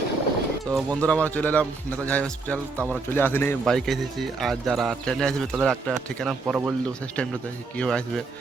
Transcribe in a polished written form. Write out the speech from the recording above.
তো বন্ধুরা, আমরা চলে এলাম নেতাজি হাই হসপিটাল। তো আমরা চলে আসিনি, বাইকে এসেছি। আর যারা ট্রেনে আসবে তাদের একটা ঠিকানা পরে বললো শেষ টাইমটাতে কীভাবে আসবে।